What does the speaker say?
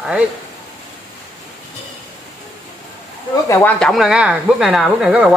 Đấy. Cái bước này quan trọng nè nha, bước này nè, bước này rất là